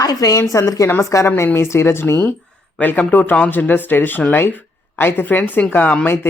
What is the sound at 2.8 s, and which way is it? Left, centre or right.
Speech, left.